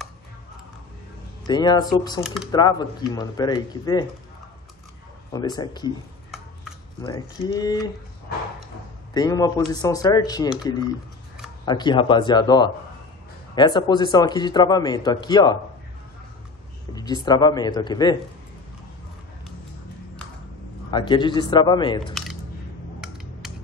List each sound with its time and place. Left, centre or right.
1.5 s a man's voice: centre
2.2 s speech: centre
2.5 s a man's voice: centre
5.3 s a man's voice: centre
7.0 s a man's voice: centre
9.1 s a man's voice: centre
11.6 s a man's voice: centre
16.9 s a man's voice: centre
20.9 s a man's voice: centre
22.1 s a sound: centre